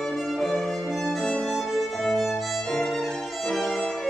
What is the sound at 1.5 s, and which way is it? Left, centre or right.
Violin, centre.